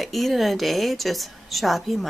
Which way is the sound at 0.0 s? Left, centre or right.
Centre.